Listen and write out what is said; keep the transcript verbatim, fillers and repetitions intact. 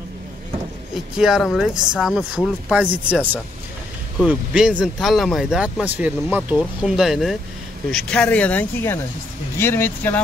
Ikki yarimlik sami full pozitsiyasi. Xo'p, benzin tanlamaydi, atmosferni motor, Hyundai'ni Koreyadan kelgani. Germetikalar.